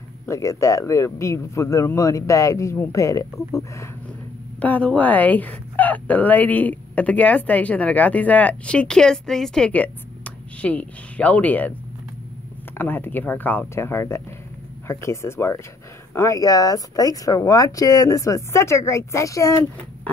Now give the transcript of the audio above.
Look at that little beautiful little money bag. Just want to pet it. Ooh. By the way, the lady at the gas station that I got these at, she kissed these tickets. She sure did. I'm going to have to give her a call, tell her that her kisses worked. All right, guys, thanks for watching. This was such a great session.